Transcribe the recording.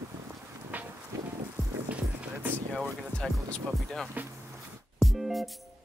Let's see how we're gonna tackle this puppy down.